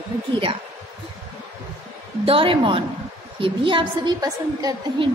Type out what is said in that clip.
Bagheera. Doraemon, ये भी आप सभी पसंद करते हैं।